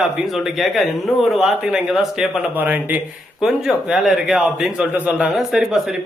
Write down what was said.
அப்படின்னு சொல்லிட்டு கேட்க, இன்னும் ஒரு வாரத்துக்கு நான் இங்க தான் ஸ்டே பண்ண போறேன், கொஞ்சம் வேலை இருக்கு அப்படின்னு சொல்லிட்டு சொல்றாங்க. சரிப்பா சரி.